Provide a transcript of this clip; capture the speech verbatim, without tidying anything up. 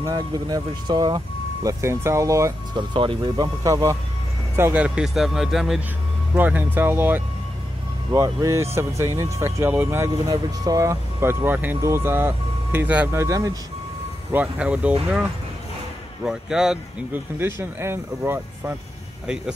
Mag with an average tyre, left hand tail light, it's got a tidy rear bumper cover, tailgate appears to have no damage, right hand tail light, right rear seventeen inch factory alloy mag with an average tyre, both right hand doors are appear to have no damage, right power door mirror, right guard in good condition, and a right front A.